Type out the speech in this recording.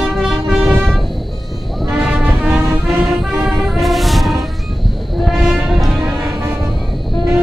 (no speech)